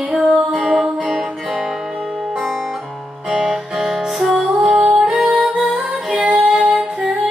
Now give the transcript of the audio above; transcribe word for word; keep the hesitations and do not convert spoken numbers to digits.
소란하게.